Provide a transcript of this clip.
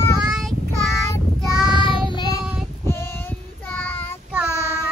Like a diamond in the sky.